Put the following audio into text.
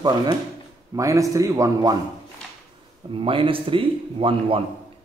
பாருங்கள், -3 1 1, -3 1 1.